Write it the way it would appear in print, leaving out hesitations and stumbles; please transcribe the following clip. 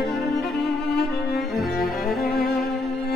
(no speech)